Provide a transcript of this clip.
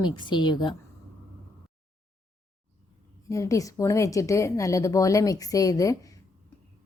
Mix ചെയ്യുക. ഇനി ഒരു ടീസ്പൂൺ വെച്ചിട്ട് നല്ലതുപോലെ മിക്സ് ചെയ്ത്.